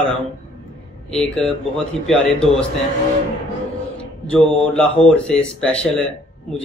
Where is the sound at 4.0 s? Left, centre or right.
Centre.